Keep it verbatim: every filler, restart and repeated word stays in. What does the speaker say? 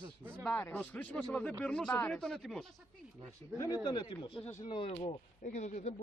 Προς χρήση μας, αλλά δεν περνούσε, δεν ήταν έτοιμος. Δεν ήταν έτοιμος. Δεν σας λέω εγώ. Έχετε, δεν.